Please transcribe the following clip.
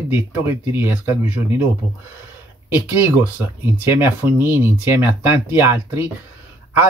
Detto che ti riesca 2 giorni dopo. E Kyrgios, insieme a Fognini, insieme a tanti altri, ha